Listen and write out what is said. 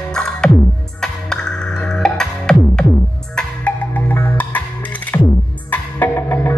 (no speech)